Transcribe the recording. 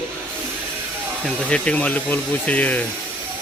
చింత చెట్టుకి మల్లెపూలు పూసే.